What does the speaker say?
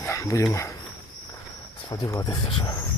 Будемо сподіватися, що.